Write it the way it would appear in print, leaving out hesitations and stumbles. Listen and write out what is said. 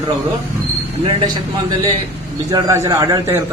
ಅವರು 12ನೇ ಶತಮಾನದಲ್ಲಿ ಬಿಜ್ಜಳ ರಾಜರ ಆಡಳಿತ ಇರ್ತದೆ.